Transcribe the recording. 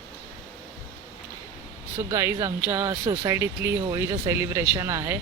So guys, आमच्या सोसायटीतली होळीचं celebration आहे.